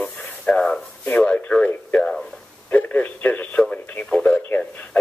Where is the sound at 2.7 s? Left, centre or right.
Left.